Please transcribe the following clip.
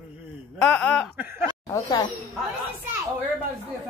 Okay. What does it say? Oh, everybody's there.